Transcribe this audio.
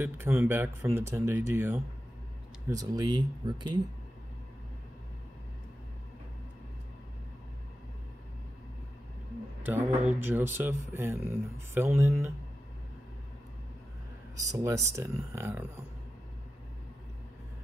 Coming back from the 10-day deal. Here's a Lee rookie. Dowell Joseph and Felnin Celestin. I don't know.